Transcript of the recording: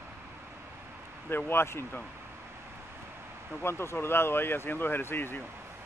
De Washington. No cuantos soldados ahí haciendo ejercicio.